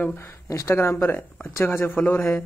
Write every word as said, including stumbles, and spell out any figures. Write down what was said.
Instagram पर अच्छे खासे फॉलोअर है।